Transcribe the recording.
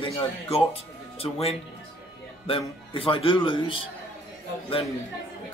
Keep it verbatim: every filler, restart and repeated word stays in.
I've got to win. Then if I do lose, then.